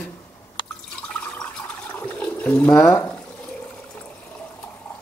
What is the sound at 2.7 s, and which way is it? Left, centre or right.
Speech, left.